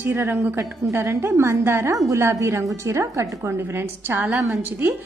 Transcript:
చీర రంగు కట్టుకుంటారంటే మందార గులాబీ రంగు చీర కట్టుకోండి ఫ్రెండ్స్, చాలా మంచిది.